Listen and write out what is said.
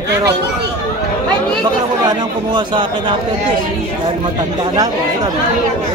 Pero baka wala nang kumuha sa akin after this dahil matanda na ako. Ito, no?